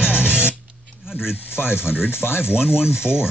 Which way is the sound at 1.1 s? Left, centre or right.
Centre.